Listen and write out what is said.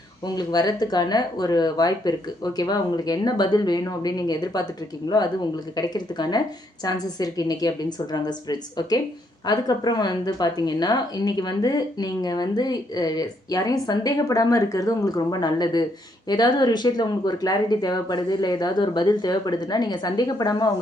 உங்களுக்கு வரத்துக்கான ஒரு வாய்ப்பு இருக்குது. ஓகேவா? உங்களுக்கு என்ன பதில் வேணும் அப்படின்னு நீங்கள் எதிர்பார்த்துட்டு இருக்கீங்களோ அது உங்களுக்கு கிடைக்கிறதுக்கான சான்சஸ் இருக்குது இன்றைக்கி அப்படின்னு சொல்கிறாங்க ஸ்பிரிட்ஸ். ஓகே, அதுக்கப்புறம் வந்து பார்த்தீங்கன்னா இன்றைக்கி வந்து நீங்கள் வந்து யாரையும் சந்தேகப்படாமல் இருக்கிறது உங்களுக்கு ரொம்ப நல்லது. ஏதாவது ஒரு விஷயத்தில் உங்களுக்கு ஒரு கிளாரிட்டி தேவைப்படுது, இல்லை ஏதாவது ஒரு பதில் தேவைப்படுதுன்னா நீங்கள் சந்தேகப்படாமல் அவங்க